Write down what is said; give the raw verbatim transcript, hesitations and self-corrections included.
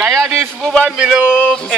Guyana, this woman me love.